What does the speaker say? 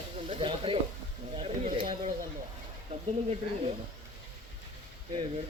ശബ്ദമൊന്നും കേട്ടിരുന്നില്ലല്ലോ.